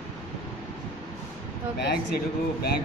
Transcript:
Back side back.